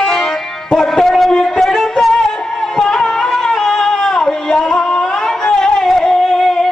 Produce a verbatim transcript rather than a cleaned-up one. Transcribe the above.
பட்டணம் விட்டெடுத்த பாவியானே.